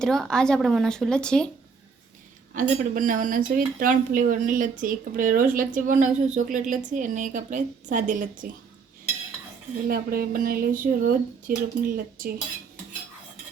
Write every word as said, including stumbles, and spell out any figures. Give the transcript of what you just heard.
મિત્રો, આજ આપણે બનાવશું લચ્છી. આજે આપણે બનાવવાના છે ત્રણ ફ્લેવરની લચ્છી. એક આપણે રોઝ લચ્છી બનાવીશું, ચોકલેટ લચ્છી અને એક આપણે સાદી લચ્છી. એટલે આપણે બનાવી લઈશું રોઝ સિરપની લચ્છી.